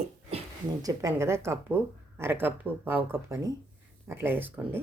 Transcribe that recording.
నేను చెప్పాను కదా, కప్పు, అరకప్పు, పావు కప్పు అని అట్లా వేసుకోండి.